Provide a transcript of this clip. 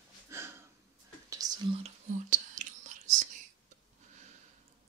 Just a lot of water and a lot of sleep.